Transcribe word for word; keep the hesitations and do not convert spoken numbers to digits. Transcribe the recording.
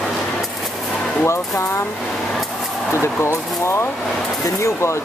Welcome to the Golden Wall, the new Gold.